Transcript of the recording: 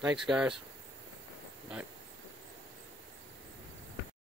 Thanks, guys. Bye.